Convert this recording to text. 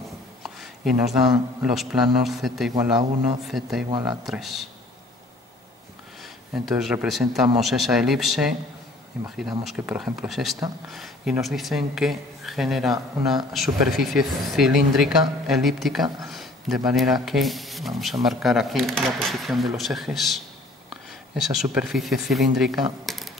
Y nos dan los planos z igual a 1, z igual a 3. Entonces representamos esa elipse, imaginamos que por ejemplo es esta, y nos dicen que genera una superficie cilíndrica elíptica, de manera que, vamos a marcar aquí la posición de los ejes, esa superficie cilíndrica.